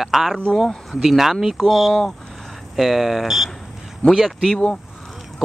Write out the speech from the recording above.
Arduo, dinámico, muy activo.